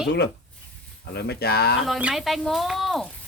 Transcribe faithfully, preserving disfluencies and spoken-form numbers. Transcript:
สูงเลย อร่อยไหมจ๊ะ อร่อยไหมแตงโม